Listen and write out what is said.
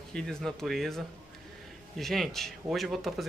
Orquídeas Natureza. E, gente, hoje eu vou estar fazendo